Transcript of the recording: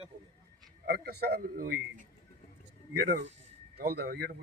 আরেকটা স্যার, ওই ইয়েটা, রাহুল দা, ইয়েটা।